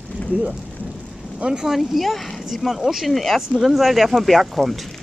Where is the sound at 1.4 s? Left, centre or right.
Centre.